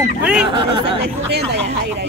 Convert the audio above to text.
Están descubriendo a Yajaira.